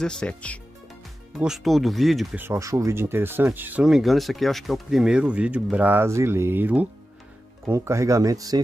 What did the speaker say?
17. Gostou do vídeo, pessoal? Achou o vídeo interessante? Se não me engano, esse aqui acho que é o primeiro vídeo brasileiro com carregamento sem